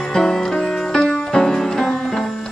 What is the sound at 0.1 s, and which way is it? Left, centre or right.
Music, centre.